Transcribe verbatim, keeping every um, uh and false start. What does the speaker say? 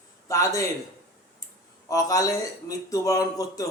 তাদের অকালে মৃত্যুবরণ করতে।